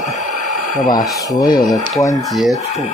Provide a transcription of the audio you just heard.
要把所有的关节处。